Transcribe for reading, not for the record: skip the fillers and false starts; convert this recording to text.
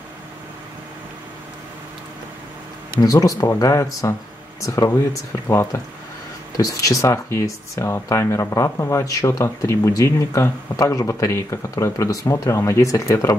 Внизу располагаются цифровые циферблаты. То есть в часах есть таймер обратного отсчета, 3 будильника, а также батарейка, которая предусмотрена на 10 лет работы.